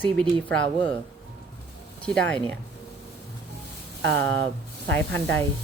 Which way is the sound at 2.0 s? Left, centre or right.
Centre.